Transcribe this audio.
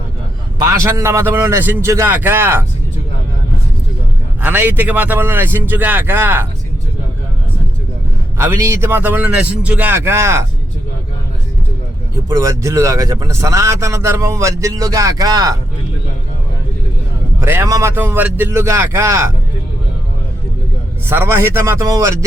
పాషండ మతములు నశించుగాక. అనైతిక మతములు నశించుగాక. అవినీతి మతములు నశించుగాక. ఇప్పుడు వర్ధిల్లుగాక చెప్పండి. సనాతన ధర్మం వర్ధిల్లుగాక. ప్రేమ మతం వర్ధిల్లుగాక. సర్వహిత మతము.